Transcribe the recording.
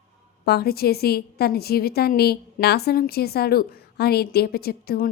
పాడు చేసి తన జీవితాన్ని నాశనం చేశాడు అని దీప చెప్తూ.